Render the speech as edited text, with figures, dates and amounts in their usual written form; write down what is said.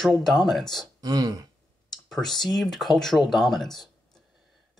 Dominance. Perceived cultural dominance.